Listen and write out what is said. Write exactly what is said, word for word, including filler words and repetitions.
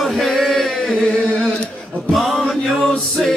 Head upon your.